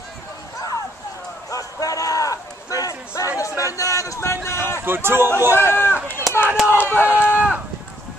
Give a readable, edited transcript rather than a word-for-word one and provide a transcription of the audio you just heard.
That's better! There's men there, there's men there! Good, 2 on 1. Man over!